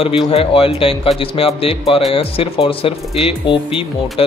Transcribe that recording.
View है oil tank का, जिसमें आप देख पा रहे हैं सिर्फ और सिर्फ AOP motor.